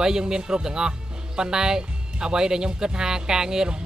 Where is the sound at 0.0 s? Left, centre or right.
Centre.